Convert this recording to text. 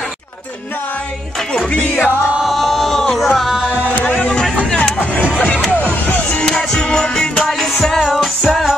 The night will be alright. Tonight you won't be by yourself.